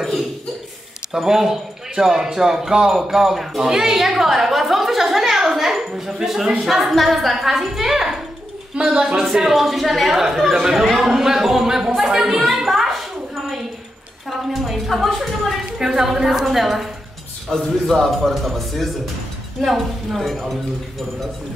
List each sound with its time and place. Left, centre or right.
1.1 s a woman's voice: centre
8.7 s a woman's voice: right; by 13.6 s centre
14.3 s a sound: centre
15.8 s a woman's voice: centre